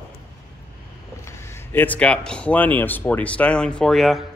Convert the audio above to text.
It's got plenty of sporty styling for you.